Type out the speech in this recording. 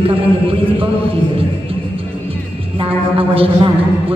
Becoming the principal healer. Now our shaman will